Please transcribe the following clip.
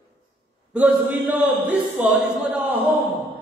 Because we know this world is not our home.